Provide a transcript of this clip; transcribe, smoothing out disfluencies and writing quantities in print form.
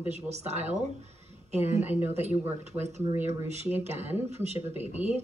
Visual style. And I know that you worked with Maria Rusche again from Shiva Baby.